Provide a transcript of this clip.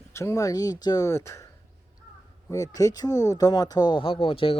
정말 왜 대추 토마토하고 제가.